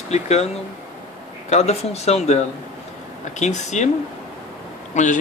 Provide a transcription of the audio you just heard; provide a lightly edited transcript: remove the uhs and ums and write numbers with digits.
Explicando cada função dela. Aqui em cima, onde a